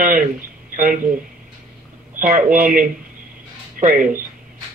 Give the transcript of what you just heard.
Tons, tons of heartwarming prayers.